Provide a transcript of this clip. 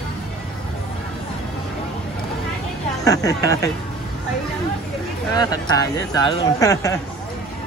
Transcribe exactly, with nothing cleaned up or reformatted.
À, thật thà dễ sợ luôn.